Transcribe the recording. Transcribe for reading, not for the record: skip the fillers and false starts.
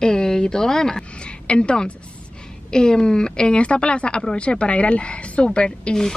Y todo lo demás. Entonces, en esta plaza aproveché para ir al súper y